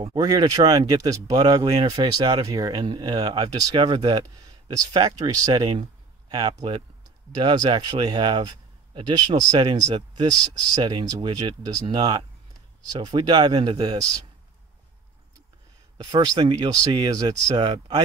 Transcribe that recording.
We're here to try and get this butt ugly interface out of here, and I've discovered that this factory setting applet does actually have additional settings that this settings widget does not. So if we dive into this, the first thing that you'll see is it's